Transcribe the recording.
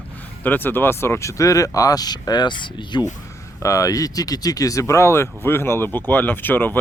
3244 HSU. Її тільки-тільки зібрали, вигнали буквально вчора.